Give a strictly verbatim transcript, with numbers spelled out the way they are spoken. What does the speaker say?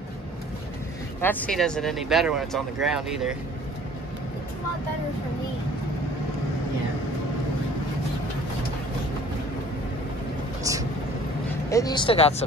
That seat isn't any better when it's on the ground either. It's a lot better for me. Yeah. It, you still got some.